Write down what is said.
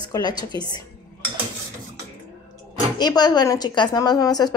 Colacho que hice. Y pues bueno, chicas, nada más vamos a esperar.